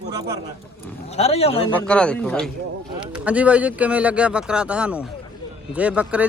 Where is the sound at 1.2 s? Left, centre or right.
Centre.